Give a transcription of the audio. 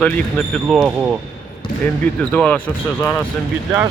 Ліг на підлогу Ембіт, і здавалося, що все, зараз Ембіт ляже.